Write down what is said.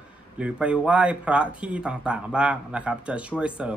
หรือไปไหว้พระที่ต่างๆบ้างนะครับ จะช่วยเสริม